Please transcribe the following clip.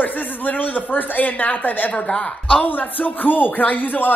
This is literally the first A in math I've ever got. Oh, that's so cool. Can I use it while